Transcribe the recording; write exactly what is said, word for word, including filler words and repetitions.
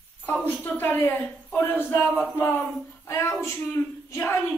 A už to tady je, odevzdávat mám a já už vím, že ani